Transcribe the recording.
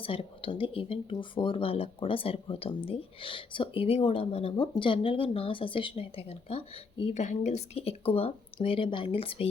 సరిపోతుంది. ఈవెన్ 2-4 వాళ్ళకు కూడా సరిపోతుంది. సో ఇవి కూడా మనము జనరల్గా నా సజెషన్ అయితే కనుక ఈ బ్యాంగిల్స్కి ఎక్కువ వేరే బ్యాంగిల్స్.